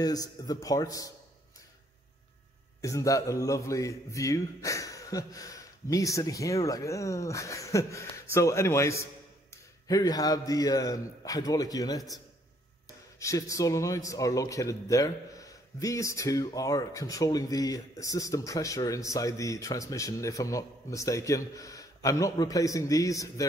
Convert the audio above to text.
Is the parts. Isn't that a lovely view? Me sitting here like, So anyways, here you have the hydraulic unit. Shift solenoids are located there. These two are controlling the system pressure inside the transmission, if I'm not mistaken. I'm not replacing these.